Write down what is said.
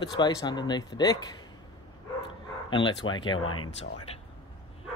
Space underneath the deck, and let's make our way inside.